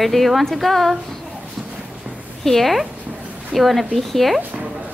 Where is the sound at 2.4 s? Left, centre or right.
Centre.